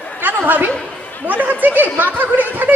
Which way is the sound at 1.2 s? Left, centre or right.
Right.